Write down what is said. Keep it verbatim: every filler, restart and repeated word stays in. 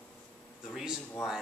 The reason why